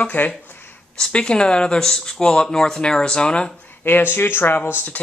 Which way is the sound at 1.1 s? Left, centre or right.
Left.